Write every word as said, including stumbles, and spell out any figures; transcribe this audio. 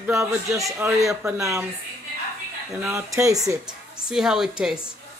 Bravo, just hurry up and um, you know, taste it. See how it tastes.